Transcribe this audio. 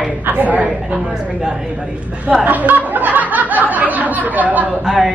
Sorry, I didn't want to spring that on anybody. But about 8 months ago, I